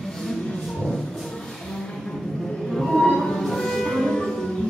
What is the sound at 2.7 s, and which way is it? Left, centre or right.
Music, centre.